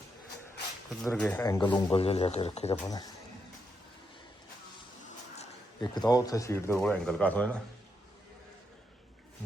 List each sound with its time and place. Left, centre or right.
1.0 s a man's voice: centre; by 2.7 s left
2.8 s speech: centre
5.4 s speech: centre